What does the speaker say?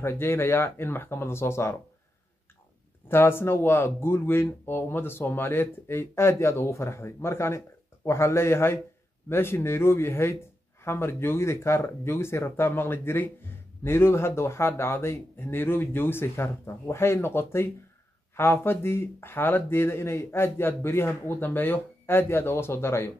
Rajaynayaa in maxkamadda soo saaro. Taasna waa guul weyn oo ummadda Soomaaliyeed ay aad iyo aad ugu faraxday. Marka ani waxaan leeyahay, meeshii Nairobi ahayd Xamar joogida kaa joogisay rabtaa maqli jiray. Nairobi hadda waxaa dhacday Nairobi joogisay kaa rabtaa. Waxay noqotay xaafadii xaaladeeda inay aad iyo aad beryahan ugu dambeeyo aad iyo aad uga soo darayo.